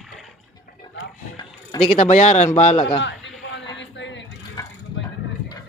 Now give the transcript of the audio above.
Di kita bayaran, bahala ka. Hindi ko pa nga nililista yun eh. Tig 23 eh. Kasi